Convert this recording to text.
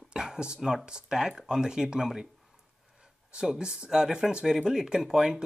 It's not stack, on the heap memory. So this reference variable, it can point to